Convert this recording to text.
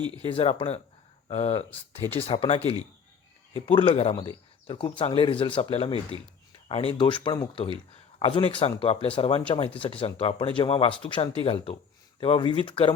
हे जर आपण ह्याची स्थापना केली, हे पुरलं घरामध्ये, तर खूप चांगले रिझल्ट्स आपल्याला मिळतील आणि दोष पण मुक्त होईल. अजून एक सांगतो, आपल्या सर्वांच्या माहितीसाठी सांगतो, आपण जेव्हा वास्तुशांती घालतो तेव्हा विविध कर्म.